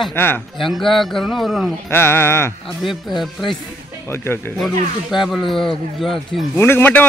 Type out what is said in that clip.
எங்கே இருக்கிறனோ வருவானுங்க. அப்படியே price okay okay போட்டு விட்டு பேப்பரில் கொடுத்து. உனக்கு மட்டும்.